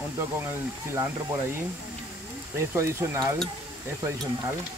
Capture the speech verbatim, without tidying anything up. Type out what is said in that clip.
Junto con el cilantro por ahí. Esto adicional, esto adicional.